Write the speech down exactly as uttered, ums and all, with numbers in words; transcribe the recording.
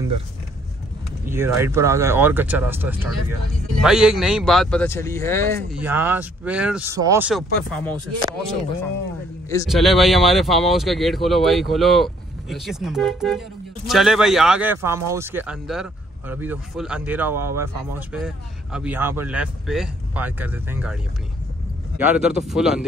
अंदर। ये राइट पर आ गए और कच्चा रास्ता स्टार्ट हो गया। भाई एक नई बात पता चली है, यहाँ पर सौ से ऊपर फार्म हाउस है, सौ से ऊपर फार्म हाउस। इस चले भाई हमारे फार्म हाउस का गेट खोलो भाई, खोलो। इक्कीस नंबर। चले भाई आ गए फार्म हाउस के अंदर और अभी तो फुल अंधेरा हुआ हुआ है फार्म हाउस पे। अब यहाँ पर लेफ्ट पे पार्क कर देते हैं गाड़ी अपनी। यार इधर तो फुल अंधेरा।